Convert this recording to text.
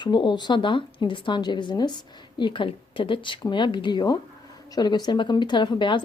Sulu olsa da Hindistan ceviziniz iyi kalitede çıkmayabiliyor. Şöyle göstereyim. Bakın bir tarafı beyaz.